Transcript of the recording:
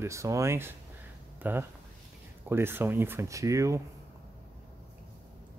Coleções, tá? Coleção infantil.